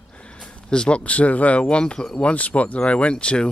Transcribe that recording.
There's lots of one spot that I went to.